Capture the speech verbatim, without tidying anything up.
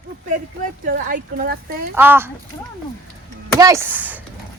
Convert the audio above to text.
ഉപ്പേരിക്ക് വെച്ചത് അയക്കണതത്തെ. ആ, നൈസ്.